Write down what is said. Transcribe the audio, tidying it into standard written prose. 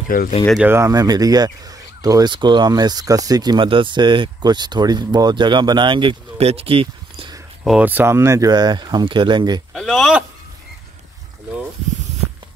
खेलते हैं। ये जगह हमें मिली है तो इसको हम इस कस्सी की मदद से कुछ थोड़ी बहुत जगह बनाएंगे पिच की, और सामने जो है हम खेलेंगे। हेलो। हेलो।